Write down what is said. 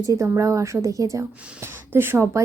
তোমরাও আসো, দেখে যাও। তো সবাই।